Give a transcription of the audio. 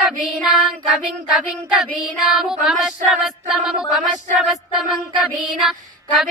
कवीनाम् कविम् कविम् कवीनामुपमश्रवस्तममुपमश्रवस्तमम् कवीना।